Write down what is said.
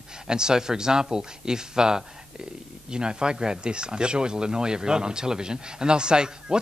And so, for example, if you know, if I grab this, I'm sure it'll annoy everyone on television, and they'll say,